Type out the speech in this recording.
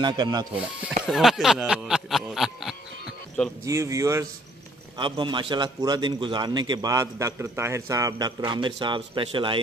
ना करना थोड़ा। ओके जनाब, ओके ओके। चलो जी व्यूअर्स, अब हम माशाल्लाह पूरा दिन गुजारने के बाद डॉक्टर ताहिर साहब, डॉक्टर आमिर साहब स्पेशल आए।